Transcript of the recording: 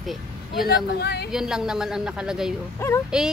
Yun naman, yun lang naman ang nakalagay oh. Ano? Eh,